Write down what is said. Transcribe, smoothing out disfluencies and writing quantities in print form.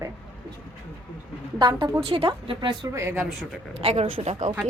দামটা পড়ছে এটা? এটা প্রাইস পড়বে 1100 টাকা। 1100 টাকা, ওকে।